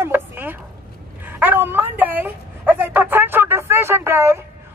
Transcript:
Normalcy. And on Monday is a potential decision day.